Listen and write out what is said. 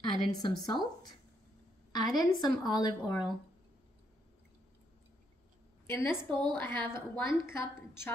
Add in some salt. Add in some olive oil. In this bowl, I have 1 cup chopped